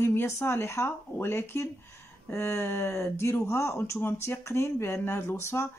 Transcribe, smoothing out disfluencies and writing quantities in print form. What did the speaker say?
هي صالحه، ولكن ديروها وأنتم متيقنين بان هذه الوصفة.